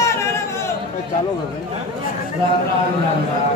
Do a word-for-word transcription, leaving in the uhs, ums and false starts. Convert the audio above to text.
Ram Ram Ram Ram.